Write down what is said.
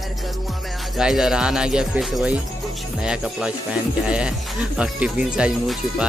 Guys Arhan आ गया फिर से, वही नया कपड़ा पहन के आया है और टिफिन से आज मुँह छुपा।